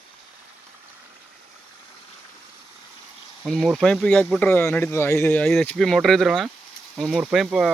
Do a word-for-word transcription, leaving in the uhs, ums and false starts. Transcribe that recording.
ಒಂದು ಮೂರು ಪೈಪಿಗೆ ಹಾಕ್ಬಿಟ್ರೆ ನಡೀತದೆ. ಐದು ಐದು H P motor ಇದ್ರೆ ಒಂದು ಮೂರು ಪೈಪ್.